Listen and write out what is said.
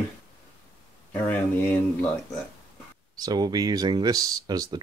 Around the end like that. So we'll be using this as the